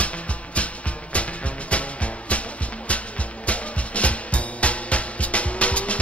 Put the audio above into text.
(no speech)